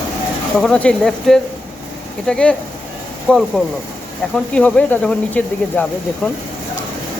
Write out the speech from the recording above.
তখন হচ্ছে লেফটের এটাকে কল করলো। এখন কি হবে, এটা যখন নিচের দিকে যাবে, দেখুন।